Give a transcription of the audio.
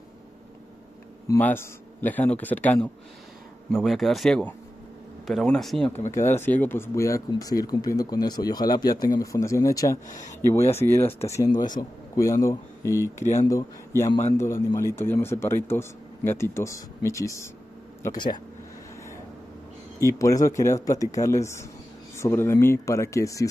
Más lejano que cercano, me voy a quedar ciego. Pero aún así, aunque me quedara ciego, pues voy a seguir cumpliendo con eso. Y ojalá ya tenga mi fundación hecha y voy a seguir haciendo eso, cuidando y criando y amando a los animalitos, llámese perritos, gatitos, michis, lo que sea. Y por eso quería platicarles sobre de mí, para que si